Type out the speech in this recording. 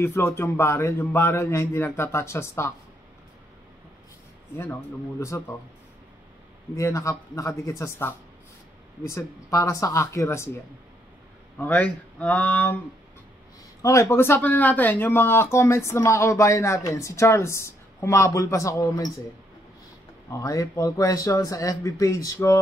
Float yung barrel. Yung barrel niya hindi nagta-touch sa stock. Yan o, lumulusot oh. Hindi yan nakadikit sa stock. Para sa accuracy yan. Okay? Okay, pag-usapan na natin yung mga comments ng mga kababayan natin. Si Charles, humabol pa sa comments eh. Okay, poll question sa FB page ko.